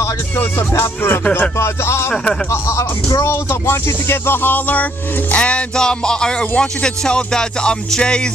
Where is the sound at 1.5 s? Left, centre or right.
Left.